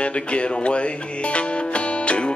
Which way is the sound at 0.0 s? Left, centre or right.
Left.